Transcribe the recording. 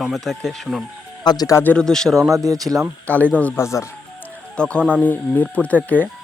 সময় থেকে শুনুন। আজ কাজের উদ্দেশ্যে রওনা দিয়েছিলাম কালীগঞ্জ বাজার। তখন আমি মিরপুর থেকে।